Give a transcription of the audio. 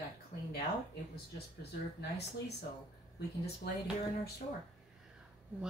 Got cleaned out. It was just preserved nicely, so we can display it here in our store.